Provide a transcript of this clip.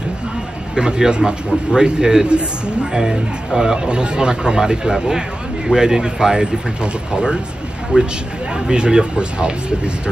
The material is much more braided, and also on a chromatic level, we identify different tones of colors, which visually, of course, helps the visitor.